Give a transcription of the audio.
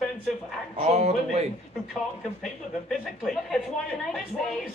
All the way. Who can't compete with them physically. Okay, it's why we